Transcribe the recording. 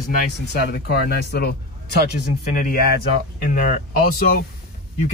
Nice inside of the car, nice little touches, Infiniti ads out in there. Also, you can